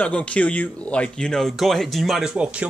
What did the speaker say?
Not going to kill you. Like, you know, go ahead. You might as well kill